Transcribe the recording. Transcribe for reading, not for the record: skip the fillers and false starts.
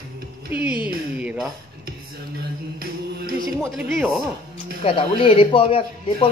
Pi lah. Dia si gemuk tak boleh berjaya ke? Bukan tak boleh, depa.